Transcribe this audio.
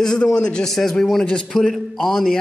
This is the one that just says we want to just put it on the